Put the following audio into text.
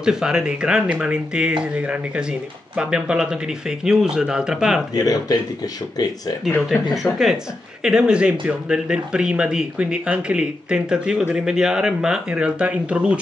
Fare dei grandi malintesi, dei grandi casini. Ma abbiamo parlato anche di fake news d'altra parte. Dire autentiche sciocchezze. Dire autentiche sciocchezze. Ed è un esempio del prima di, quindi anche lì tentativo di rimediare, ma in realtà introduce.